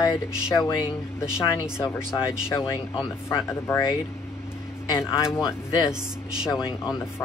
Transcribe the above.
Showing the shiny silver side showing on the front of the braid, and I want this showing on the front.